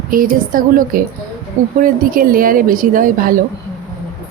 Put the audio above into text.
এই রেস্তাগুলোকে উপরের দিকে লেয়ারে বেশি দেওয়াই ভালো।